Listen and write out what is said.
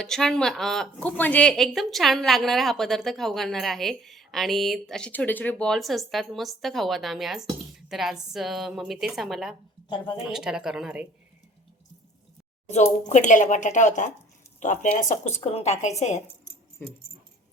छान खूप म्हणजे एकदम छान लागणारा हा पदार्थ खाऊ घालणार आहे. आणि असे छोटे छोटे बॉल्स असतात, मस्त खाऊ आता आम्ही आज. तर आज मम्मी तेच आम्हाला तर बघा हे. नाश्त्याला करणार आहे. जो उकडलेला बटाटा होता तो आपल्याला असा कुस्करून टाकायचा आहे.